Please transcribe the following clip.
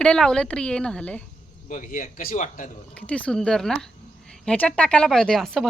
इकडे लावलं तरी येईना झालंय. बघ, हे कशी वाटतात बघ. किती सुंदर ना. ह्याच्यात टाकायला पाहिजे असं.